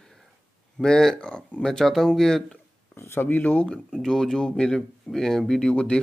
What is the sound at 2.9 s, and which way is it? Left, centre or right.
Speech, left.